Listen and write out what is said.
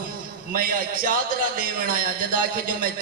میں آ چادراں ݙیوݨ آیاں۔ جݙاں آکھے جو میں